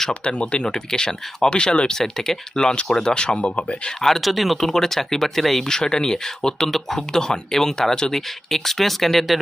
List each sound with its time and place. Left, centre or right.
0.1 s speech: left
2.0 s speech: centre; by 3.8 s left
4.0 s speech: centre
5.6 s speech: centre